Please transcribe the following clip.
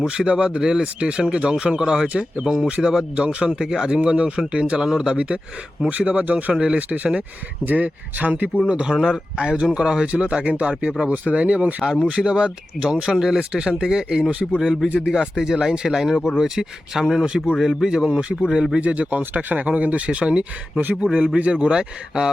Murshidabad rail স্টেশনকে junction করা হয়েছে এবং মুর্শিদাবাদ জংশন থেকে আজিমগঞ্জ জংশন ট্রেন চালানোর দাবিতে মুর্শিদাবাদ জংশন রেল স্টেশনে যে শান্তিপূর্ণ ধর্নার আয়োজন করা হয়েছিল তা কিন্তু আরপিএফরা বসতে দেয়নি। এবং আর মুর্শিদাবাদ junction rail station থেকে এই নসিপুর রেল ব্রিজের দিকে আসতেই যে লাইন, সেই লাইনের ওপর রয়েছি। সামনে নসিপুর রেল ব্রিজ এবং নসিপুর রেল ব্রিজের যে কনস্ট্রাকশন এখনও কিন্তু শেষ হয়নি। নসিপুর রেল ব্রিজের গোড়ায়